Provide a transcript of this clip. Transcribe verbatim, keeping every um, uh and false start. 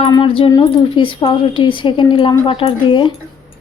আমার জন্য দু পিস পাউরুটি সেঁকে নিলাম বাটার দিয়ে।